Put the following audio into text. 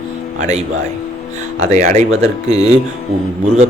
அடைவாய். அதை அடைவதற்கு உன் முருக.